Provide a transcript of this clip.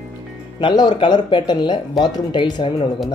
நல்ல ஒரு கலர் பேட்டர்னில் பாத்ரூம் டைல்ஸ் எல்லாமே நம்மளுக்கு வந்து.